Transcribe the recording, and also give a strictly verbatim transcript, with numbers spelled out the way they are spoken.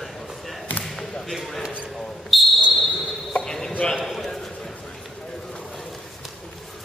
Set. Big red. And the gun.